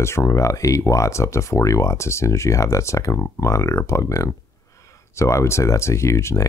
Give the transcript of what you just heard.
From about 8 watts up to 40 watts as soon as you have that second monitor plugged in. So I would say that's a huge negative.